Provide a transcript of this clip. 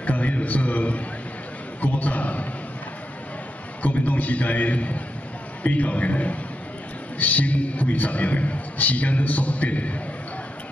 佮彼个做古早国民党时代比较起来，省几十亿的时间阁缩短。